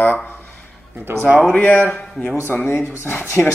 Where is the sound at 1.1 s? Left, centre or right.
Right.